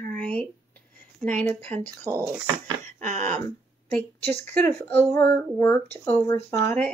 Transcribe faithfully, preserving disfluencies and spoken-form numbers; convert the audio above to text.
right. Nine of Pentacles. Um, they just could have overworked, overthought it.